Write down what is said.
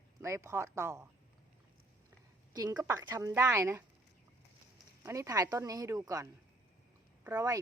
ไว้เพาะต่อ กิ่งก็ปักชำได้นะ อันนี้ถ่ายต้นนี้ให้ดูก่อน เพราะว่า